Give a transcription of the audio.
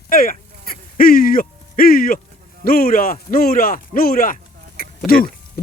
Iya, iya, iya. Nura, nura, nura. Dur.